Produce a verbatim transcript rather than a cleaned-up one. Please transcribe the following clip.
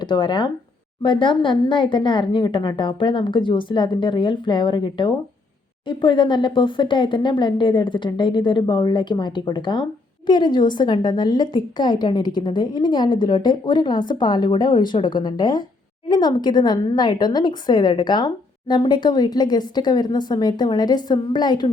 എടുത്ത് വരാം. ബദാം നന്നായി തന്നെ അരഞ്ഞു കിട്ടണം കേട്ടോ. അപ്പോഴേ നമുക്ക് ജ്യൂസിൽ അതിന്റെ റിയൽ ഫ്ലേവർ കിട്ടൂ. ഇപ്പോൾ ഇത് നല്ല പെർഫെക്റ്റ് ആയി തന്നെ ബ്ലെൻഡ് ചെയ്തെടുത്തിട്ടുണ്ട്. ഇനി ഇതൊരു ബൗളിലേക്ക് മാറ്റി കൊടുക്കാം. ഇപ്പോൾ ഈ ഒരു ജ്യൂസ് കണ്ടോ, നല്ല തിക്കായിട്ടാണ് ഇരിക്കുന്നത്. ഇനി ഞാനിതിലോട്ട് ഒരു ഗ്ലാസ് പാല് കൂടെ ഒഴിച്ചു കൊടുക്കുന്നുണ്ട്. ഇനി നമുക്കിത് നന്നായിട്ടൊന്ന് മിക്സ് ചെയ്തെടുക്കാം. നമ്മുടെയൊക്കെ വീട്ടിലെ ഗസ്റ്റൊക്കെ വരുന്ന സമയത്ത് വളരെ സിമ്പിളായിട്ട്.